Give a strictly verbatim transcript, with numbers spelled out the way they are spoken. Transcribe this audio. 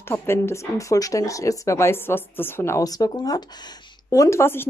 habe, wenn das unvollständig ist. Wer weiß, was das für eine Auswirkung hat. Und was ich